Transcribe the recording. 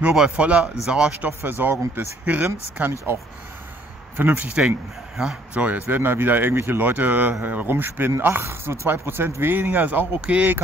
Nur bei voller Sauerstoffversorgung des Hirns kann ich auch vernünftig denken. Ja, so, jetzt werden da wieder irgendwelche Leute rumspinnen. Ach, so 2% weniger ist auch okay.